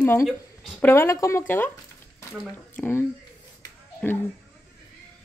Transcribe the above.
Limón. Pruébalo cómo quedó. No me.